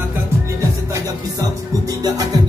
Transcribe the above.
Lidah setajam pisau, ku tidak akan.